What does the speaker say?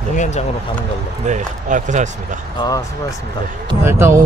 공연장으로 가는 걸로. 네, 아, 고생하셨습니다. 아, 수고하셨습니다. 네. 일단.